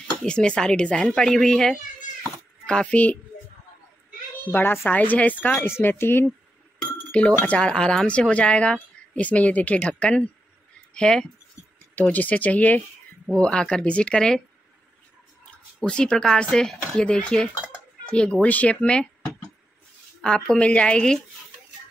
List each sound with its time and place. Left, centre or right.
0.2 s speech: centre
4.5 s speech: left
7.1 s speech: centre
11.9 s speech: left
15.8 s speech: centre
20.2 s speech: centre